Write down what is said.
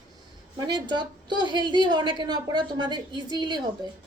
মানে যত হেলদি হও না কেন আপুরা, তোমাদের ইজিলি হবে।